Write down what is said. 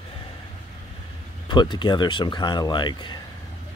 Put together some kind of like